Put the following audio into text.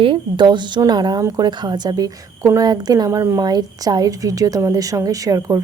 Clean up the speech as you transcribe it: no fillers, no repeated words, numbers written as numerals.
10 জন আরাম করে খাওয়া যাবে। কোনো একদিন আমার মায়ের চায়ের ভিডিও তোমাদের সঙ্গে শেয়ার করব।